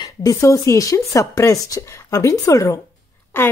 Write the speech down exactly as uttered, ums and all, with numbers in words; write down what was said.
Dissociation suppressed அப்படின்னு சொல்கிறோம்.